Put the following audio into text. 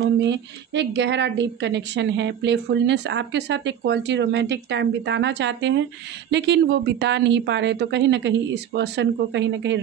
में एक गहरा डीप कनेक्शन है। प्लेफुलनेस, आपके साथ एक quality romantic time बिताना चाहते हैं लेकिन वो बिता नहीं पा रहे, तो कहीं ना कहीं इस पर्सन को कहीं ना कहीं।